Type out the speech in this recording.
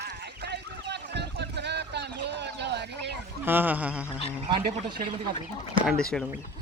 हां हां हां हां हां हां. अंडे कुठं शेडमध्ये घालतो? अंडे शेडमध्ये.